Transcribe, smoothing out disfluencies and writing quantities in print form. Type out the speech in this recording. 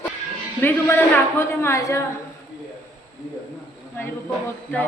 मी तुम्हाला दाखवते, माझे पप्पा बघताय.